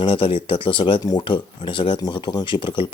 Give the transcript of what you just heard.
घेण्यात आले. त्यातलं सगळ्यात मोठं आणि सगळ्यात महत्त्वाकांक्षी प्रकल्प.